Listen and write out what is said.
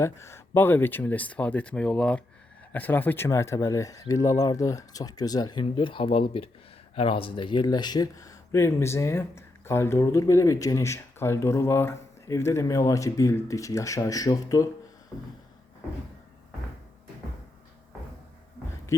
Bağ evi kimi də istifadə etmək olar. Ətrafı 2 mərtəbəli villalardır. Çox gözəl, hündür, havalı bir ərazidə yerləşir. Bu evimizin koridorudur. Belə bir geniş koridoru var. Evdə demək olar ki, bir ildir ki, yaşayış yoxdur.